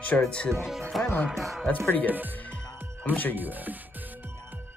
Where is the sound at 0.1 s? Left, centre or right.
Left.